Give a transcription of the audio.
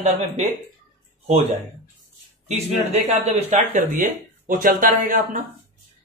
अंदर में बेक हो जाएगा। 30 मिनट देके आप जब स्टार्ट कर दिए वो चलता रहेगा अपना।